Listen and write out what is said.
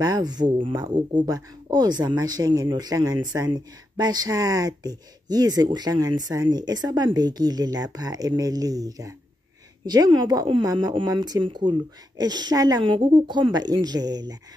Bavuma ukuba oZamashenge noHlanganisani bashade yize uHlanganisani esabambekile lapha eMelika. Njengoba umama uMaMthimkhulu ehlala ngokukukhomba indlela.